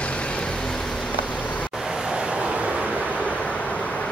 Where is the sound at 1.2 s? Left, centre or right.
Left.